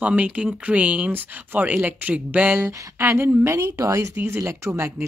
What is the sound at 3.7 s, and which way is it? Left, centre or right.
Speech, right.